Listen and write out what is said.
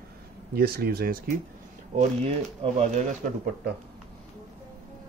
ये स्लीव्स हैं इसकी। और ये अब आ जाएगा इसका दुपट्टा।